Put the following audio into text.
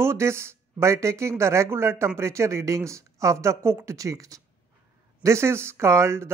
Do this by taking the regular temperature readings of the cooked chicks. This is called